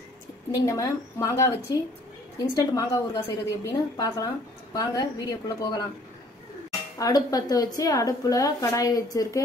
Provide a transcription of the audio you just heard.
இன்றைக்கி நம்ம மாங்காய் வச்சு இன்ஸ்டன்ட் மாங்காய் ஊறுகாய் செய்கிறது எப்படின்னு பார்க்கலாம். வாங்க வீடியோக்குள்ளே போகலாம். அடுப்பு பற்ற வச்சு அடுப்பில் கடாய் வச்சுருக்கேன்.